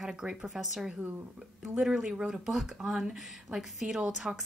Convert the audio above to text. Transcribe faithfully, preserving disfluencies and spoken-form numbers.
Had a great professor who literally wrote a book on like fetal toxicity.